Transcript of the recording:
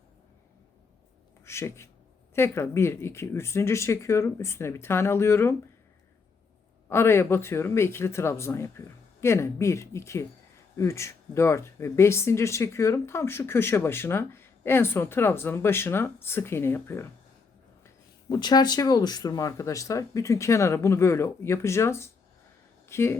Şu şekil. Tekrar 1, 2, 3 zincir çekiyorum. Üstüne bir tane alıyorum. Araya batıyorum ve ikili trabzan yapıyorum. Gene 1, 2, 3, 4 ve 5 zincir çekiyorum. Tam şu köşe başına, en son trabzanın başına sık iğne yapıyorum. Bu çerçeve oluşturma arkadaşlar. Bütün kenara bunu böyle yapacağız ki.